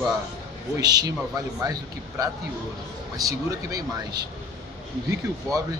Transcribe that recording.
A boa estima vale mais do que prata e ouro, mas segura que vem mais. O rico e o pobre.